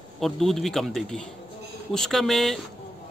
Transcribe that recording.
और दूध भी कम देगी। उसका मैं